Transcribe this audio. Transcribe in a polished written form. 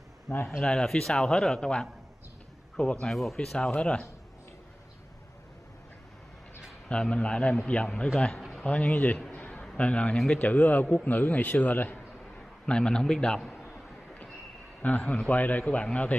Đây là phía sau hết rồi các bạn. Khu vực này khu vực phía sau hết rồi. Rồi mình lại đây một vòng thử coi có những cái gì. Đây là những cái chữ quốc ngữ ngày xưa đây. Này mình không biết đọc. Mình quay đây các bạn thì.